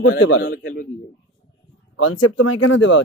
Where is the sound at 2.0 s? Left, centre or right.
Left.